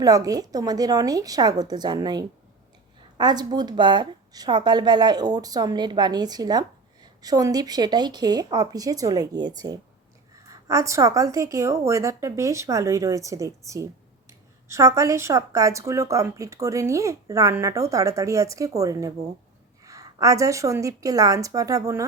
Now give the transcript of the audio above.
ব্লগে তোমাদের অনেক স্বাগত জানাই। আজ বুধবার, সকালবেলায় ওটস অমলেট বানিয়েছিলাম, সন্দীপ সেটাই খেয়ে অফিসে চলে গিয়েছে। আজ সকাল থেকেও ওয়েদারটা বেশ ভালোই রয়েছে দেখছি। সকালে সব কাজগুলো কমপ্লিট করে নিয়ে রান্নাটাও তাড়াতাড়ি আজকে করে নেব। আজ আর সন্দীপকে লাঞ্চ পাঠাবো না।